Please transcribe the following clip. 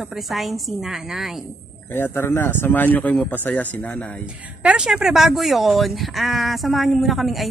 Surprisahin si nanay. Kaya tara na, samahan nyo kayong mapasaya si nanay. Pero syempre bago yon, samahan nyo muna kaming.